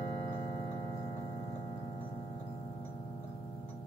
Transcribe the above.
(no speech)